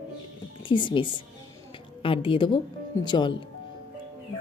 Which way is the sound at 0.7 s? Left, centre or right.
Centre.